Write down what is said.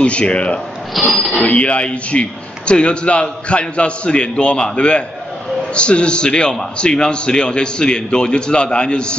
数学了，就移来移去，这里就知道，看就知道4点多嘛，对不对？4是16嘛，4平方16，所以4点多，你就知道答案就是。